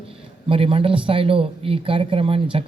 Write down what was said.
మరి మండల స్థాయిలో ఈ కార్యక్రమాన్ని.